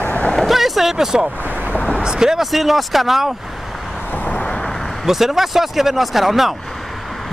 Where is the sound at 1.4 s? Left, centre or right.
Right.